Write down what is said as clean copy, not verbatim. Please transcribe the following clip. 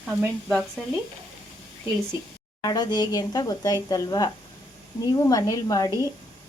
Comment ಬಾಕ್ಸಲ್ಲಿ ತಿಳಿಸಿ. ಮಾಡೋದು ಹೇಗೆ ಅಂತ ಗೊತ್ತಾಯ್ತಲ್ವಾ? ನೀವು ಮನೇಲಿ ಮಾಡಿ.